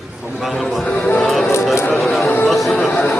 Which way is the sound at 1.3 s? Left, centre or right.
Centre.